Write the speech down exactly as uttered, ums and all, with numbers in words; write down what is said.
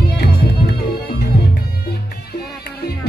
Ora.